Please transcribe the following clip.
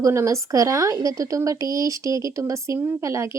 ನಮಸ್ಕಾರ. ಇವತ್ತು ತುಂಬ ಟೇಸ್ಟಿಯಾಗಿ, ತುಂಬ ಸಿಂಪಲಾಗಿ.